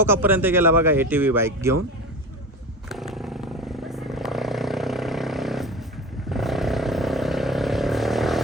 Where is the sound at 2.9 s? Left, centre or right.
Centre.